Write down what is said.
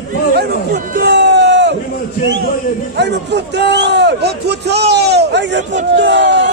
Ajmo Putar! Ajmo Putar! Putar! Ajde Putar!